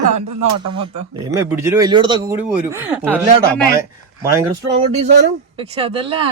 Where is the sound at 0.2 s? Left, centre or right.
Right.